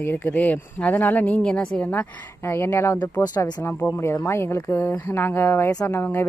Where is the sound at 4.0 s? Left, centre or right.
Left.